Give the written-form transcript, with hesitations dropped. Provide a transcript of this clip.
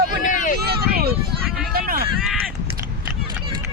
Pun dia pergi terus. Ambil tanah.